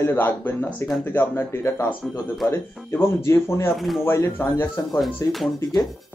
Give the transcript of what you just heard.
রাখবেন না, সেখান থেকে আপনার ডেটা ট্রান্সমিট হতে পারে। এবং যে ফোনে আপনি মোবাইলে ট্রানজ্যাকশন করেন সেই ফোনটিকে